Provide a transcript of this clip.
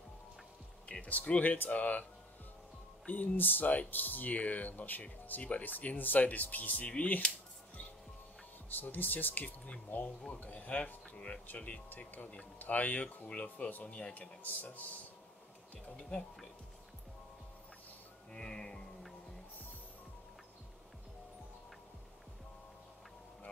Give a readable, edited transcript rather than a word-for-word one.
Okay, the screw heads are inside here. Not sure if you can see, but it's inside this PCB. So this just gives me more work. I have to actually take out the entire cooler first, only I can access. I can take out the back plate.